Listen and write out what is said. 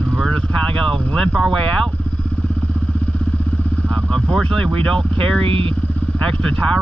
We're just kind of gonna limp our way out. Unfortunately, we don't carry extra tie